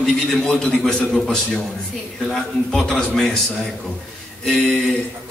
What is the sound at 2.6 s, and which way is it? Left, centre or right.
Speech, centre.